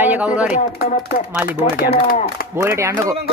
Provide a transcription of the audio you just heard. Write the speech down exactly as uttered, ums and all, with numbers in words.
අයියා කවුරු හරි මල්ලි බෝලට යන්න. බෝලට යන්නකෝ.